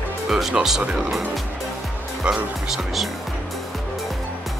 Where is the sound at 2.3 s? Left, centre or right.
Centre.